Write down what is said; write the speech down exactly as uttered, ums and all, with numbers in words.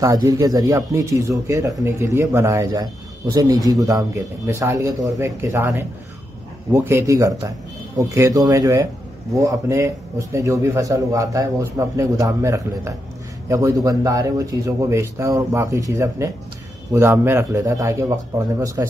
ताजिर के ज़रिए अपनी चीज़ों के रखने के लिए बनाया जाए, उसे निजी गोदाम कहते हैं। मिसाल के तौर पे एक किसान है, वो खेती करता है, वो खेतों में जो है वो अपने उसने जो भी फसल उगाता है वो उसमें अपने गोदाम में रख लेता है, या कोई दुकानदार है वो चीज़ों को बेचता है और बाकी चीज़ें अपने गोदाम में रख लेता है ताकि वक्त पड़ने पर उसका।